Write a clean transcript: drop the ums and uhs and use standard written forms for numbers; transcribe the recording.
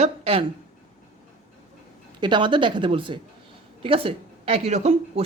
N, এটা আমাদের দেখাতে বলছে, ঠিক আছে? একই রকম।